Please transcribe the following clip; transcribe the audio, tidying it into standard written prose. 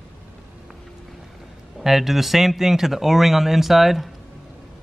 I do the same thing to the O-ring on the inside.